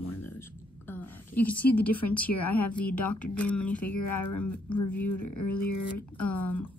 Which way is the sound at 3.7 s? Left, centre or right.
Left.